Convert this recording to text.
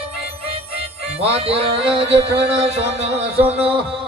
માં દેરણ જેઠણ સોન સોન.